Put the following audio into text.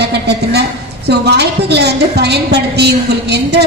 காலகட்டத்தில். ஸோ வாய்ப்புகளை வந்து பயன்படுத்தி உங்களுக்கு எந்த